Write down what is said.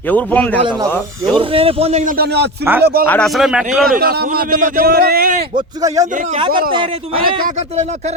ఎవరు ఫోన్ చేస్తావు? ఎవరు నేనే ఫోన్ చేయిందంటాను? ఆ సిల్లులో గోల. ఆడు అసలే మెంటలోడు. బొచ్చుగా ఏందిరా గోల? క్యా కర్తే హై రే తుమ్హే? అరే క్యా కర్తే నా?